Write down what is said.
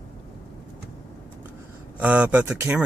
But the camera